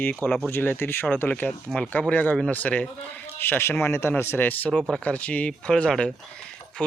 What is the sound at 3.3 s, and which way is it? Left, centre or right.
Speech, left.